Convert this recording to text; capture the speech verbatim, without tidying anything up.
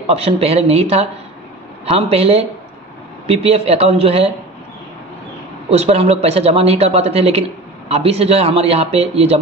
Option पहले नहीं था। हम पहले P P F account जो है उस पर हम लोग पैसा जमा नहीं कर पाते थे, लेकिन अभी से जो है हमारे यहाँ पे ये जमा।